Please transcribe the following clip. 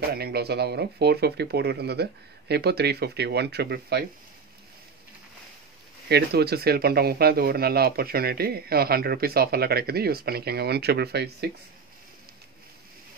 Running ப்ளவுஸாக தான் வரும். 450 போட்டு இருந்தது, இப்போ 350, 1555. எடுத்து வச்சு சேல் பண்ணுறவங்களுக்குலாம் அது ஒரு நல்ல ஆப்பர்ச்சுனிட்டி. 100 ருபீஸ் ஆஃபரில் கிடைக்குது, யூஸ் பண்ணிக்கோங்க. 15556.